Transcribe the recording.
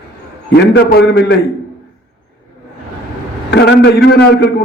எந்த பதிலும் இல்லை. கடந்த 20 நாட்களுக்கு.